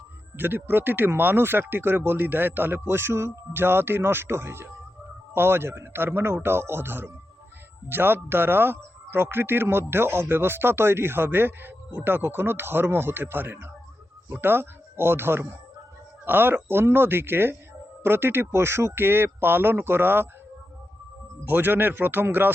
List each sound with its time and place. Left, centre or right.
0.3 s speech: right
21.4 s speech: right